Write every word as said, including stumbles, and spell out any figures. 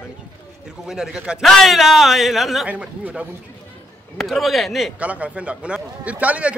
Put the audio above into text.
Irko wena daga kati. La ilaha illallah. Ay ma niyo da gunki. Karbage ne. Kala kala fenda. Guna. Ir talibe.